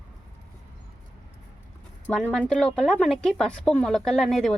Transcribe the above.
1 month లోపల మనకి పసుపు మొలకలు అనేది.